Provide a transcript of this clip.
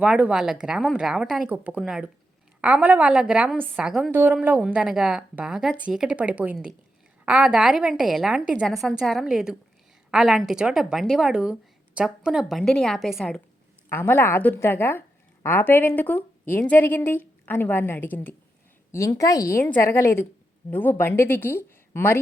వాడు వాళ్ళ గ్రామం రావటానికి ఒప్పుకున్నాడు. అమల వాళ్ళ గ్రామం సగం దూరంలో ఉందనగా బాగా చీకటి పడిపోయింది. ఆ దారి వెంట ఎలాంటి జనసంచారం లేదు. అలాంటి చోట బండివాడు చప్పున బండిని ఆపేశాడు. అమల ఆదుర్దాగా, ఆపేవెందుకు, ఏం జరిగింది అని వారిని అడిగింది. ఇంకా ఏం జరగలేదు, నువ్వు బండి దిగి మరి.